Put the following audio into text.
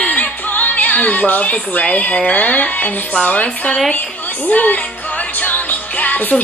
I love the gray hair and the flower aesthetic. Ooh. This was